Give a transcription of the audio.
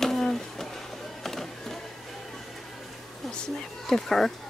What's the name? They have car.